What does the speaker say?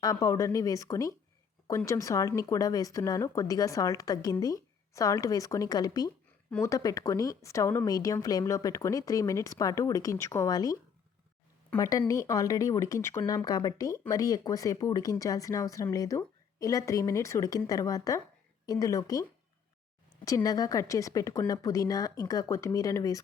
ఆ పౌడర్ని వేసుకొని కొంచెం సాల్ట్ని కూడా వేస్తున్నాను. కొద్దిగా సాల్ట్ తగ్గింది. సాల్ట్ వేసుకొని కలిపి మూత పెట్టుకొని స్టవ్ను మీడియం ఫ్లేమ్లో పెట్టుకొని 3 మినిట్స్ పాటు ఉడికించుకోవాలి. మటన్ని ఆల్రెడీ ఉడికించుకున్నాం కాబట్టి మరీ ఎక్కువసేపు ఉడికించాల్సిన అవసరం లేదు. ఇలా 3 మినిట్స్ ఉడికిన తర్వాత ఇందులోకి చిన్నగా కట్ చేసి పెట్టుకున్న పుదీనా ఇంకా కొత్తిమీరను వేసుకొని.